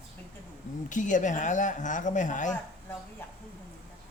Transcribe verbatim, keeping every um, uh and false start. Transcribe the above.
เป็นกระดูก ขี้เกียจไปหาแล้วหาก็ไม่หาย เพราะว่าเราไม่อยากพึ่งทางนี้นะคะ